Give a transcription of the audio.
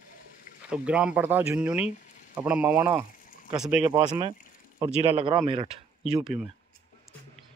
तो ग्राम पड़ता है झुंझुनी, अपना मवाना कस्बे के पास में, और ज़िला लग रहा मेरठ, यूपी में।